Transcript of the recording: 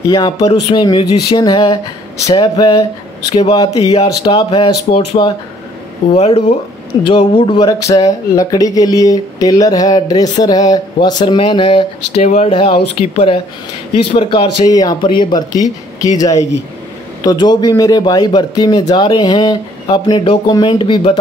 यहाँ पर उसमें म्यूजिशियन है, शेफ है, उसके बाद ER स्टाफ है, स्पोर्ट्स वर्ल्ड जो वुड वर्क्स है लकड़ी के लिए, टेलर है, ड्रेसर है, वॉशरमैन है, स्टेवर्ड है, हाउसकीपर है। इस प्रकार से यहाँ पर ये भर्ती की जाएगी। तो जो भी मेरे भाई भर्ती में जा रहे हैं अपने डॉक्यूमेंट भी बता।